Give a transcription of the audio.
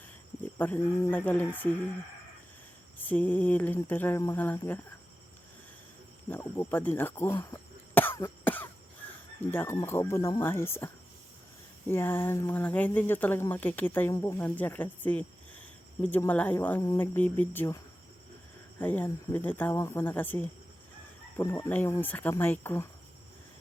Hindi pa rin nagaling si Lynn Ferrer, mga langga. Naubo pa din ako. Hindi ako makaubo ng maayos ah. Yan, mga langga, hindi nyo talaga makikita yung bunga niya kasi medyo malayo ang nagbibideo. Ayan, binitawan ko na kasi puno na yung sa kamay ko.